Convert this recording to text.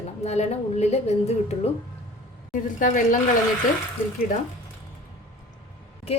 എന്നാലാണ് ഉള്ളിൽ വെന്ത് കിട്ടുള്ളൂ. ഇതിലത്തെ വെള്ളം കളഞ്ഞിട്ട് ഇതിലേക്ക് ഇടാം.